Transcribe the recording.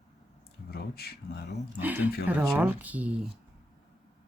Wróć, Naru, na tym fiolecie. Rolki.